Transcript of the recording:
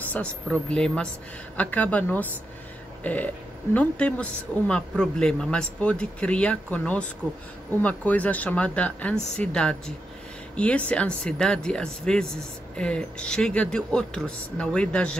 Nossos problemas acaba nós não temos um problema, mas pode criar conosco uma coisa chamada ansiedade. E essa ansiedade às vezes chega de outros, não é da gente.